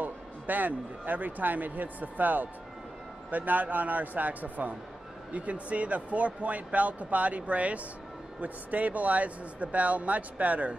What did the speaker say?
Bend every time it hits the felt, but not on our saxophone. You can see the 4-point bell to body brace, which stabilizes the bell much better.